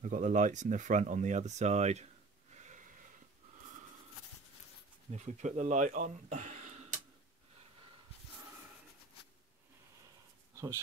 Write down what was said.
I've got the lights in the front on the other side. And if we put the light on, that's what